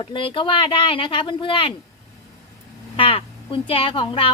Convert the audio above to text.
เลยก็ว่าได้นะคะเพื่อนๆ ค่ะ กุญแจของเรา